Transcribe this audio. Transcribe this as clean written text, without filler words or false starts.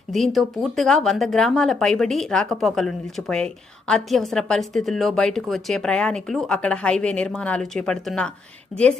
దీంతో పూర్తిగా 100 గ్రామాల పైబడి రాకపోకలు నిలిచిపోయాయి. అత్యవసర పరిస్థితుల్లో బయటకు వచ్చే ప్రయాణికులు అక్కడ హైవే నిర్మాణాలు చేపడుతున్న జేసీ.